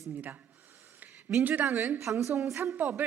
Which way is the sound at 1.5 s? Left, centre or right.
Right.